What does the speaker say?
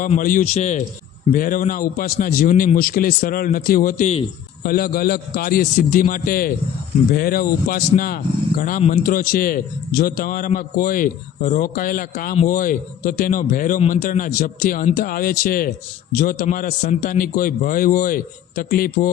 મળ્યું છે. ભૈરવના ઉપાસના જીવનની મુશ્કેલી સરળ નથી હોતી. અલગ અલગ કાર્ય સિદ્ધિ માટે ભૈરવ ઉપાસના ઘણા મંત્રો છે. જો તમારામાં કોઈ રોકાયેલા કામ હોય તો તેનો ભૈરવ મંત્રના જપથી અંત આવે છે. જો તમારા સંતાનની કોઈ ભય હોય, તકલીફ હોય.